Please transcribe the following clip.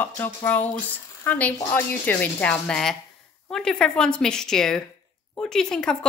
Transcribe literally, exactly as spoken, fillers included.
Hot dog rolls. Honey, what are you doing down there? I wonder if everyone's missed you. What do you think I've got?